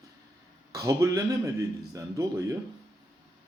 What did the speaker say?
Kabullenemediğinizden dolayı.